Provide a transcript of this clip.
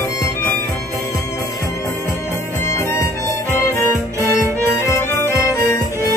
(no speech)